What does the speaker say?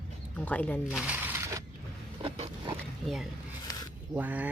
Kung kailan lang. Ayan. 1.